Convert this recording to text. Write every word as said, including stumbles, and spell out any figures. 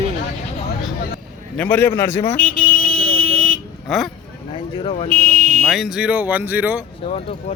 Number చెప్పు Narasimha. Nine zero one zero. Nine zero one zero. Seven two four.